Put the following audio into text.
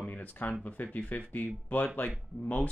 I mean, it's kind of a 50-50, but like most